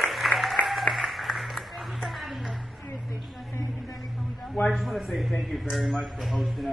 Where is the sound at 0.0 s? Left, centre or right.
Centre.